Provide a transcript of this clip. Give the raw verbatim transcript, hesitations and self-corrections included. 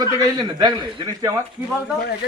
করতে গেছিলি না, দেখলে জিনিসটা আমার। কি বলতো?